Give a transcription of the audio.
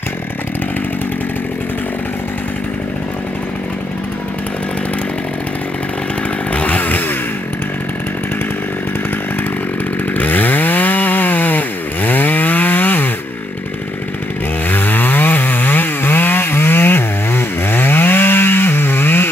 (no speech)